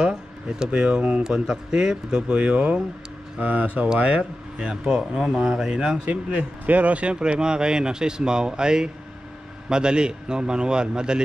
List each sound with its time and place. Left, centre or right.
0.0 s a sound: centre
0.7 s a man's voice: right
2.2 s speech: right
6.6 s speech: right